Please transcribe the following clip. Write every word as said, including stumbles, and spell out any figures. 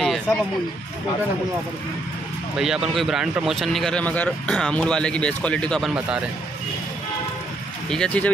सब अमूल, टोटल अमूल वापरते हैं। भैया अपन कोई ब्रांड प्रमोशन नहीं कर रहे, मगर अमूल वाले की बेस्ट क्वालिटी तो अपन बता रहे हैं। ठीक है चीज़ है।